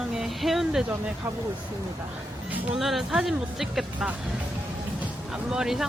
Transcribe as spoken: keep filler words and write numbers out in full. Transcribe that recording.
해운대점에 가보고 있습니다. 오늘은 사진 못 찍겠다. 앞머리.